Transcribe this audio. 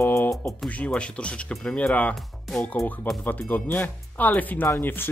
Opóźniła się troszeczkę premiera o około chyba 2 tygodnie, ale finalnie